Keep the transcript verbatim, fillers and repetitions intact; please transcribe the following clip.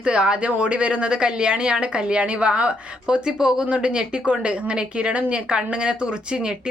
ആദ്യം ഓടി വരുന്നത് കല്യാണിയാണ്. കല്യാണി വാ പൊത്തി പോകുന്നുണ്ട് ഞെട്ടിക്കൊണ്ട്. അങ്ങനെ കിരണും കണ്ണിങ്ങനെ തുറിച്ച് ഞെട്ടി.